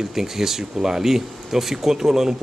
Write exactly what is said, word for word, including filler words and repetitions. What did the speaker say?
Ele tem que recircular ali, então eu fico controlando um